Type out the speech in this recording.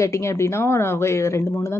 கேட்டிங்க அப்படின்னா 2-3 தான்.